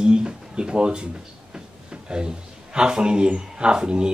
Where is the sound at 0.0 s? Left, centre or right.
Right.